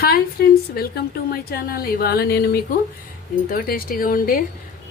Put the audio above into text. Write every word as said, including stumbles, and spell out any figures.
Hi friends, welcome to my channel. ఇవాళ నేను మీకు ఎంతో టేస్టీగా ఉండే